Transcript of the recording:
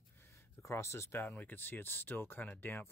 Across this batten, we could see it's still kind of damp.